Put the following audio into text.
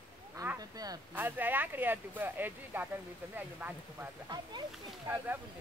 Mpepe api. Asa ya kri edu ba edu ga kan mi se me yi ma di kuma sa. Asa.